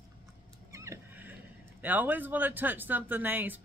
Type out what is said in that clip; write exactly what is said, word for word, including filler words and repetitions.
They always want to touch something they ain't